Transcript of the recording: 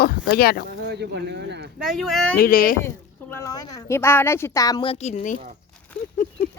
ก็แย่ดอก มาเฮออยู่บนเนื้อน่ะ ได้อยู่อ้าย นี่เด้ ถุงละ 100 นะ หิบเอาได้สิตามเมือกินนี่